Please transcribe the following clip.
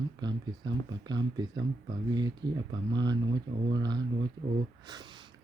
Saṅkampi sampakampi sampavedhi. Appamāṇo ca oḷāro ca